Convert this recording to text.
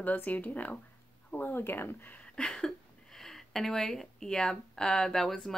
For those of you who do know, hello again. Anyway, yeah, that was